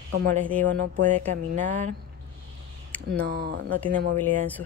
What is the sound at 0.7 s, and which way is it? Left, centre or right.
Speech, right.